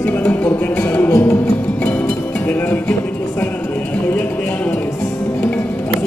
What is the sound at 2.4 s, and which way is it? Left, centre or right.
Music, left.